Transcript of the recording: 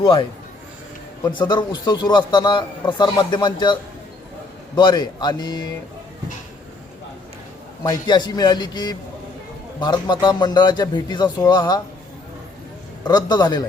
आहे. पण सदर उत्सव सुरू असताना प्रसारमाध्यमांच्या द्वारे आणि माहिती अशी मिळाली की भारतमाता मंडळाच्या भेटीचा सोहळा हा रद्द झालेला आहे.